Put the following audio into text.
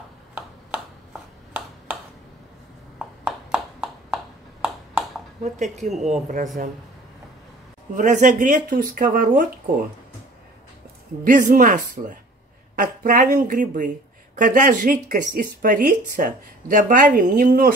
Вот таким образом. В разогретую сковородку без масла отправим грибы. Когда жидкость испарится, добавим немножко.